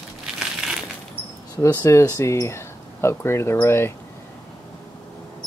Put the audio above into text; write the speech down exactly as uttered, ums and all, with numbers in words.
So this is the upgraded array.